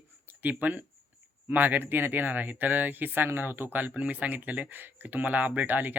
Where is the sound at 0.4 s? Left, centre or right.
Right.